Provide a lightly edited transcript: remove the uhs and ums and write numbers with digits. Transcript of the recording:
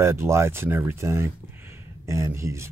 Red lights and everything. And he's